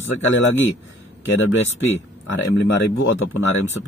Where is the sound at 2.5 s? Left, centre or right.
Left.